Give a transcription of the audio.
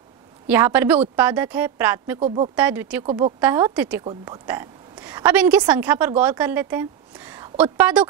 यहाँ पर भी उत्पादक है, प्राथमिक उपभोक्ता है, द्वितीयक उपभोक्ता है और तृतीयक उपभोक्ता है। अब इनकी संख्या पर गौर कर लेते हैं। उत्पादकों।